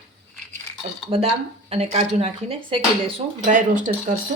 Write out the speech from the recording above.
બદામ અને કાજુ નાખીને શેકી લેશું, ડ્રાય રોસ્ટ જ કરશું.